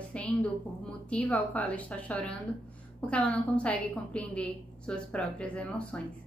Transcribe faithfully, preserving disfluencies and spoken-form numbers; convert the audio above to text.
Sendo, por motivo ao qual ela está chorando, porque ela não consegue compreender suas próprias emoções.